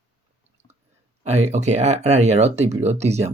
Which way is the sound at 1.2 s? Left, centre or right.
Right.